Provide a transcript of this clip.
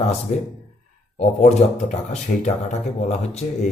আসবে অপর্যাপ্ত টাকা, সেই টাকাটাকে বলা হচ্ছে।